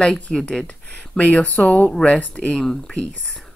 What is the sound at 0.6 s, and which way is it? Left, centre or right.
Speech, left.